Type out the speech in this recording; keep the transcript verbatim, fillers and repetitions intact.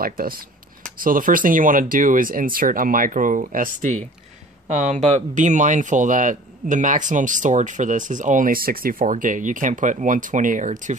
Like this. So the first thing you want to do is insert a micro S D. Um, but be mindful that the maximum storage for this is only sixty-four gig. You can't put one twenty or two.